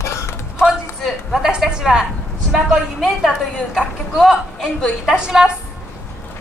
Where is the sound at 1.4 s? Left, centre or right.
Centre.